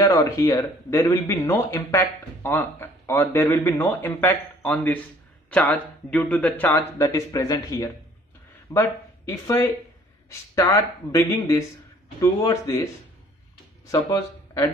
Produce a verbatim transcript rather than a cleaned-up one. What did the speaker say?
Or here, there will be no impact on, or there will be no impact on this charge due to the charge that is present here. But if I start bringing this towards this, suppose at